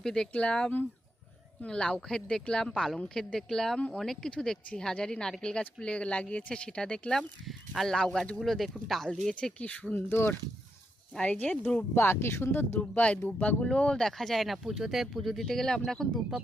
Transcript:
দেখলাম, লাউ ক্ষেত দেখলাম, পালং ক্ষেত দেখলাম, অনেক কিছু দেখছি। হাজারি নারকেল গাছ লাগিয়েছে সেটা দেখলাম। আর লাউ গাছগুলো দেখুন টাল দিয়েছে কি সুন্দর। আর এই যে দুব্বা, কি সুন্দর দুব্বা, এই দুব্বাগুলো দেখা যায় না পুজোতে, পুজো দিতে গেলে আমরা এখন দুব্বা।